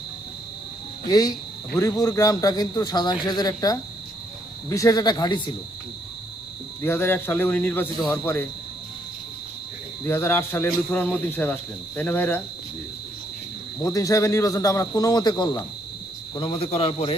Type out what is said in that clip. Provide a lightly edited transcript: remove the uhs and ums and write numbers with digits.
এই হরিপুর গ্রামটা কিন্তু শাহজাহান সিরাজের একটা বিশেষ একটা ঘাঁটি ছিল। 2001 সালে উনি নির্বাচিত হওয়ার পরে 2008 সালে লুৎফর রহমান মতিন সাহেব আসলেন, তাই না ভাইরা? মতিন সাহেবের নির্বাচনটা আমরা কোনো মতে করলাম, কোনো মতে করার পরে।